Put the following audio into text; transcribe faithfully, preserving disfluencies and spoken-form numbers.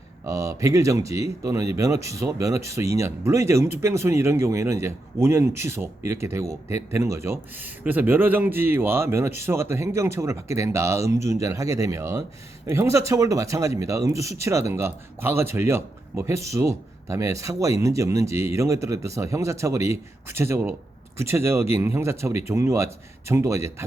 어, 백 일 정지 또는 이제 면허 취소, 면허 취소 이 년. 물론 이제 음주 뺑소니 이런 경우에는 이제 오 년 취소 이렇게 되고 되, 되는 거죠. 그래서 면허 정지와 면허 취소 같은 행정 처분을 받게 된다. 음주운전을 하게 되면. 형사처벌도 마찬가지입니다. 음주 수치라든가 과거 전력, 뭐 횟수, 그다음에 사고가 있는지 없는지 이런 것들에 대해서 형사처벌이 구체적으로 구체적인 형사처벌이 종류와 정도가 이제